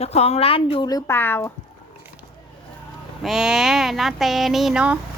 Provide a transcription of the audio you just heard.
จ้าของร้านอยู่หรือเปล่า แหมนาเตนี่เนาะ